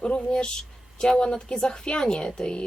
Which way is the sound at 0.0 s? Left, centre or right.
Left.